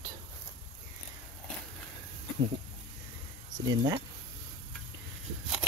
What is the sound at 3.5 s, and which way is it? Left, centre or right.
Speech, centre.